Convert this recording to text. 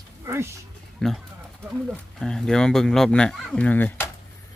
เนาะ เดี๋ยวมาเบิ่งรอบหน้าพี่น้องเอ้ย